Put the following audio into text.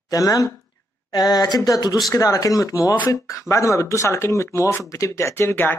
تمام. تبدأ تدوس كده على كلمة موافق. بعد ما بتدوس على كلمة موافق بتبدأ ترجع.